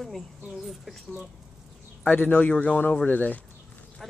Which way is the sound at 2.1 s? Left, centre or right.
Left.